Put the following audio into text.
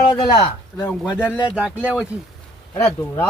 જલા. એટલે ઊંઘવા દે લે, જાક લે પછી. અરે ધોરા.